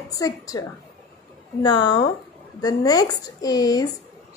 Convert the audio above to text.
Etc. Now the next is